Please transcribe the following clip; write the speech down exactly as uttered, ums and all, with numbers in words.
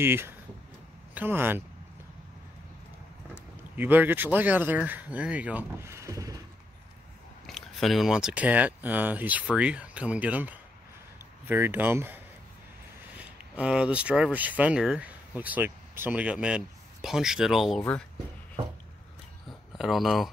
Come on. You better get your leg out of there. There you go. If anyone wants a cat, uh, he's free. Come and get him. Very dumb. Uh, this driver's fender looks like somebody got mad, punched it all over. I don't know.